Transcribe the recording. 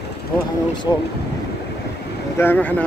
نروح نوصل. دائما إحنا.